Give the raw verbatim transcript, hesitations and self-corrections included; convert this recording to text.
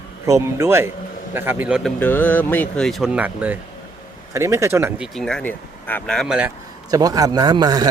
พรมด้วยนะครับมีรถเดิมๆไม่เคยชนหนักเลย คันนี้ไม่เคยชนหนักจริงๆนะเนี่ยอาบน้ำมาแล้ว เฉพาะอาบน้ำมา